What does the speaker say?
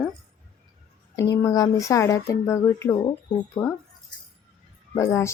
आणि मग आम्ही साड्या तेन बघितलो खूप. बघा.